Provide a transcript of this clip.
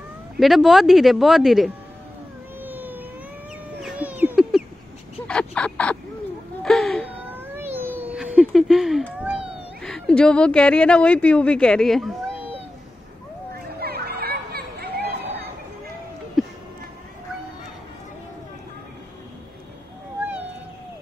बेटा बहुत धीरे, बहुत धीरे। जो वो कह रही है ना वही पीयू भी कह रही है।